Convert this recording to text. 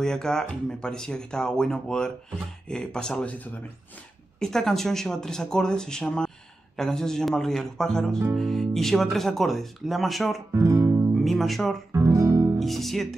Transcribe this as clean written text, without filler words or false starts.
Acá y me parecía que estaba bueno poder pasarles esto también. Esta canción lleva tres acordes, la canción se llama El Rey de los Pájaros y lleva tres acordes: la mayor, mi mayor y si 7.